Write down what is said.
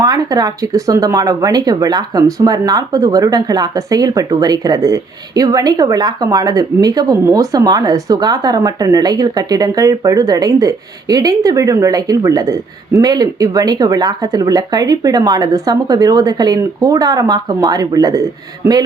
மாநகராட்சிக்கு சொந்தமான வணிக வளாகம் சுமார் 40 வருடங்களாக செயல்பட்டு வருகிறது. இவ்வணிக வளாகமானது மிகவும் மோசமான சுகாதாரமற்ற நிலையில் கட்டிடங்கள் பழுதடைந்து இடிந்து விழும் நிலையில் உள்ளது. மேலும் இவ்வணிக வளாகத்தில் உள்ள கழிப்பிடமானது சமூக விரோதிகளின் கூடாரமாக மாறியுள்ளது. மேலும்.